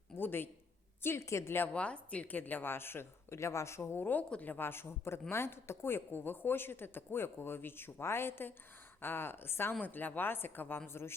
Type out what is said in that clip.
Буде тільки для вас, тільки для вашого уроку, для вашого предмету, таку, яку ви хочете, таку, яку ви відчуваєте, саме для вас, яка вам зручна.